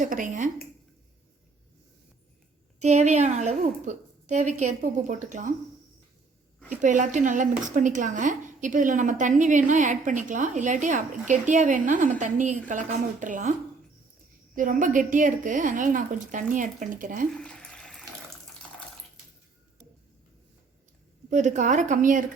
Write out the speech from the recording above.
சர்க்கரைங்க. தேவையான அளவு உப்பு, தேவைக்கேற்ப உப்பு போட்டுக்கலாம். இப்போ எல்லாத்தையும் நல்லா மிக்ஸ் பண்ணிக்கலாங்க. இப்போ இதில் நம்ம தண்ணி வேணால் ஆட் பண்ணிக்கலாம், இல்லாட்டி கெட்டியாக வேணால் நம்ம தண்ணி கலக்காமல் விட்டுறலாம். இது ரொம்ப கெட்டியாக இருக்குது, அதனால் நான் கொஞ்சம் தண்ணி ஆட் பண்ணிக்கிறேன். இப்போ இது காரம் கம்மியாக இருக்குது.